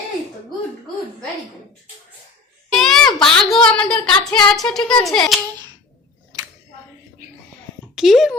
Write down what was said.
এই তো, good good, very good. বাঘও আমাদের কাছে আছে, ঠিক আছে। কি?